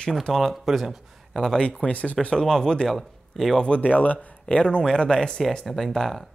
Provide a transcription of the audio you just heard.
Então, ela, por exemplo, ela vai conhecer sobre a história de um avô dela. E aí o avô dela era ou não era da SS, né, da